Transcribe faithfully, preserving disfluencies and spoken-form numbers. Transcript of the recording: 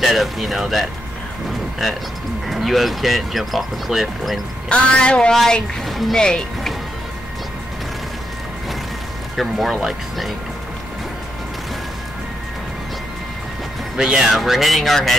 Instead of, you know, that, that you can't jump off a cliff when... You know, I like Snake. You're more like Snake. But yeah, we're hitting our head.